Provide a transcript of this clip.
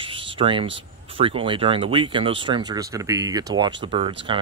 Streams frequently during the week, and those streams are just going to be, you get to watch the birds kind